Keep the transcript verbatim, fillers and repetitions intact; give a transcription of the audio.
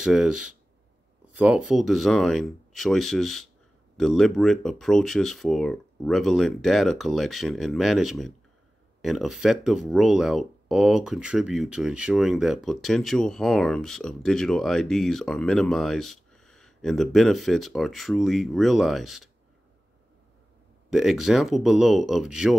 Says, thoughtful design choices, deliberate approaches for relevant data collection and management, and effective rollout all contribute to ensuring that potential harms of digital I Ds are minimized and the benefits are truly realized. The example below of Joy.